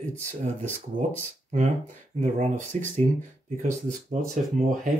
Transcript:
It's the squats, yeah, in the round of 16, because the squats have more heavy.